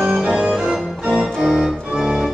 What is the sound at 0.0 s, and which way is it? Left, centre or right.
Organ, centre.